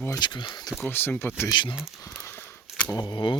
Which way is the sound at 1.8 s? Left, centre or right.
Left.